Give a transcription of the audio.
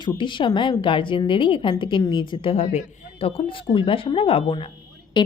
ছুটির সময় গার্জেনদেরই এখান থেকে নিয়ে যেতে হবে, তখন স্কুল বাস আমরা পাবো না।